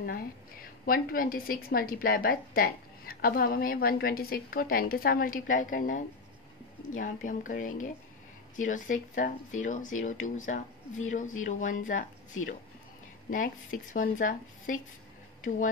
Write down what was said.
है 126 multiply by 10। अब हमें 126 को 10 के साथ मल्टीप्लाई करना है। यहाँ पे हम करेंगे 0 6 ज़ा 0, 0 2 ज़ा 0, 0 1 ज़ा 0। नेक्स्ट 6 1 ज़ा 6, 2 1।